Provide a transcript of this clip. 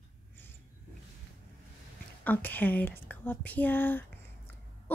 Okay, let's go up here.